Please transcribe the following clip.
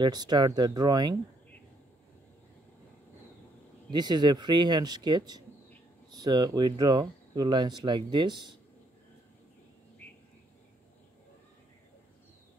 Let's start the drawing. This is a freehand sketch, so we draw two lines like this.